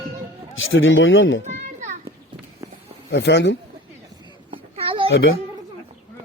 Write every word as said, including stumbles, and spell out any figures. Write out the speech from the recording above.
İstediğin bir oyun var mı? Efendim? Ebe.